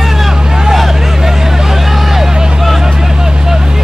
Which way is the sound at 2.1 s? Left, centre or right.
Centre.